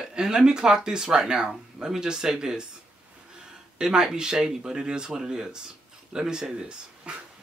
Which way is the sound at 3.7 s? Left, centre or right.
Centre.